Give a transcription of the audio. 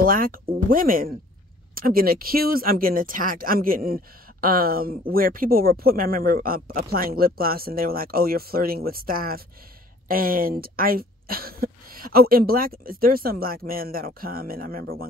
Black women. I'm getting accused. I'm getting attacked. I'm getting where people report me. I remember applying lip gloss and they were like, oh, you're flirting with staff. And oh, and black, there's some black men that'll come. And I remember one